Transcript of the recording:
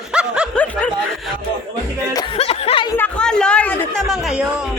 Ay, nako, Lord! Naman kayo.